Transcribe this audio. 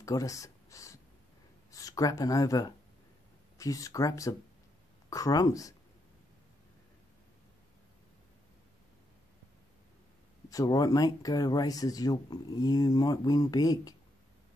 Got us scrapping over a few scraps of crumbs. It's all right, mate. Go to races. You might win big.